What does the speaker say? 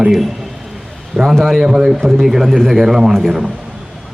മാറിയത്. ഭ്രാന്താലയ പദവി കിടന്നിരുന്ന കേരളമാണ് കേരളം.